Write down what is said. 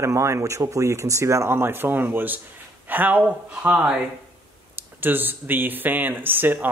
In mind, which hopefully you can see that on my phone, was how high does the fan sit